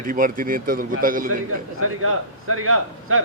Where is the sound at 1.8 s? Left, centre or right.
Right.